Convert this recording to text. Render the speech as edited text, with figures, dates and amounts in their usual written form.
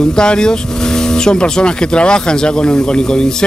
Voluntarios, son personas que trabajan ya con.